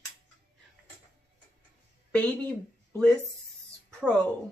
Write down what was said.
BaByliss Pro.